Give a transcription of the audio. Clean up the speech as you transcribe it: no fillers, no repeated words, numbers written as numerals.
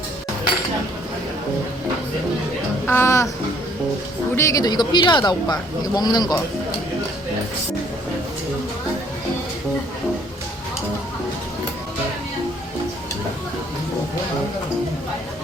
아, 우리에게도 이거 필요하다, 오빠. 이거 먹는 거.